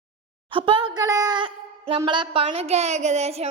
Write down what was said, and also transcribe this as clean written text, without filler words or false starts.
അപ്പോൾ മക്കളെ, നമ്മളെ പണിയൊക്കെ ഏകദേശം.